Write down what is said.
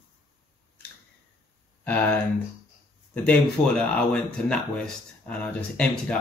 And the day before that, I went to NatWest and I just emptied out